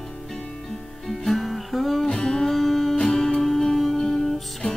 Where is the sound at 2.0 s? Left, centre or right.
Centre.